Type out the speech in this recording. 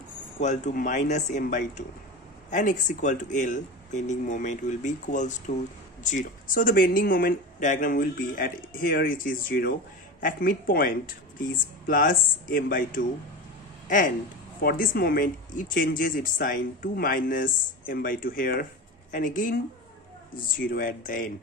Equal to minus m by 2 and x equal to L, bending moment will be equals to 0. So the bending moment diagram will be at here it is 0, at midpoint is plus m by 2, and for this moment it changes its sign to minus m by 2 here, and again 0 at the end.